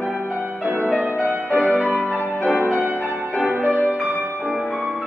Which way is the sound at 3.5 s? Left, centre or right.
Right.